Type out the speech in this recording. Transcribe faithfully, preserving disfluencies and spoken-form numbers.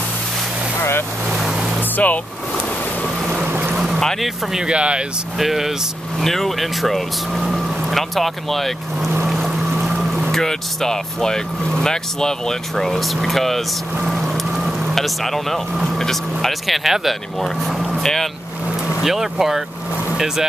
Alright, so I need from you guys is new intros. And I'm talking like good stuff, like next level intros, because I just, I don't know. I just, I just can't have that anymore. And the other part is that